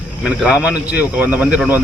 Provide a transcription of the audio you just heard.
మన గ్రామం నుంచి ఒక 100 మంది 200.